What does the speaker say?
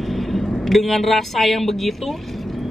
Dengan rasa yang begitu.